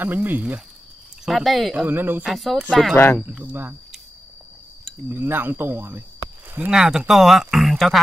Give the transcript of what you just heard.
Ăn bánh mì nhỉ? Pate. Ừ, nó nấu sốt vang. Sốt vang. Sốt vang. Miếng nào cũng to vậy. Miếng nào chẳng to á. Cháu.